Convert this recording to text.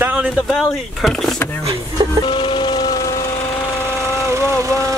Down in the valley. Perfect scenario.